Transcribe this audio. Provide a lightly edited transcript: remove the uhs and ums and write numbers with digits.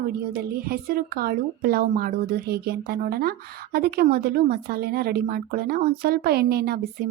ವಿಡಿಯೋದಲ್ಲಿ ಹೆಸರು ಕಾಳು ಪುಲಾವ್ ಮಾಡುವುದು ಹೇಗೆ ಅಂತ ನೋಡೋಣ. ಅದಕ್ಕೆ ಮೊದಲು ಮಸಾಲೆನ ರೆಡಿ ಮಾಡ್ಕೊಳ್ಳೋಣ. ಒಂದು ಸ್ವಲ್ಪ ಎಣ್ಣೆನ ಬಿಸಿ.